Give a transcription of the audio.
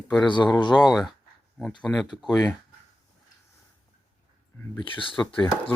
Перезагружали. От вони такої чистоти.